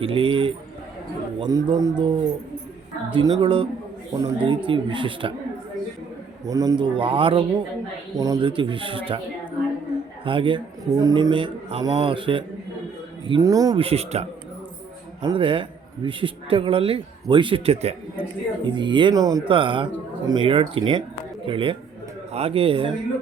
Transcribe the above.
ಇಲ್ಲಿ ಒಂದೊಂದು ದಿನಗಳು ಒಂದೊಂದು ರೀತಿ ವಿಶಿಷ್ಟ, ಒಂದೊಂದು ವಾರವೂ ಒಂದೊಂದು ರೀತಿ ವಿಶಿಷ್ಟ. ಹಾಗೆ ಹುಣ್ಣಿಮೆ, ಅಮಾವಾಸ್ಯೆ ಇನ್ನೂ ವಿಶಿಷ್ಟ. ಅಂದರೆ ವಿಶಿಷ್ಟಗಳಲ್ಲಿ ವೈಶಿಷ್ಟ್ಯತೆ ಇದು ಏನು ಅಂತ ಒಮ್ಮೆ ಹೇಳ್ತೀನಿ ಕೇಳಿ. ಹಾಗೆಯೇ.